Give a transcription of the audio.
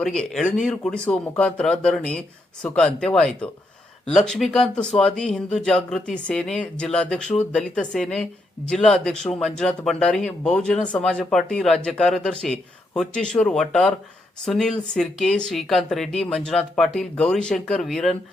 ಅವರಿಗೆ ಎಳನೀರು ಕುಡಿಸುವ ಮುಖಾಂತರ ಧರಣಿ ಸುಖಾಂತ್ಯವಾಯಿತು. ಲಕ್ಷ್ಮೀಕಾಂತ್ ಸ್ವಾದಿ, ಹಿಂದೂ ಜಾಗೃತಿ ಸೇನೆ ಜಿಲ್ಲಾಧ್ಯಕ್ಷರು, ದಲಿತ ಸೇನೆ ಜಿಲ್ಲಾ ಅಧ್ಯಕ್ಷರು ಮಂಜುನಾಥ್ ಭಂಡಾರಿ, ಬಹುಜನ ಸಮಾಜ ಪಾರ್ಟಿ ರಾಜ್ಯ ಕಾರ್ಯದರ್ಶಿ ಹುಚ್ಚೇಶ್ವರ್ ವಟಾರ್, ಸುನಿಲ್ ಸಿರ್ಕೆ, ಶ್ರೀಕಾಂತ್ ರೆಡ್ಡಿ, ಮಂಜುನಾಥ್ ಪಾಟೀಲ್, ಗೌರಿಶಂಕರ್ ವೀರನ್.